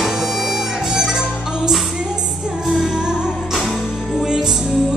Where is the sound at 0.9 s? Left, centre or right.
Centre.